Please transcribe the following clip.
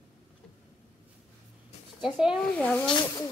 진짜 새로운.